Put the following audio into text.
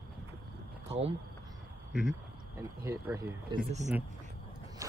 Palm? Mm-hmm. And hit right here. Is this? Mm-hmm.